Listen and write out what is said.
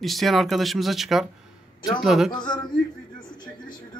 İsteyen arkadaşımıza çıkar. Tıkladık. Pazarın ilk videosu çekiliş videosu.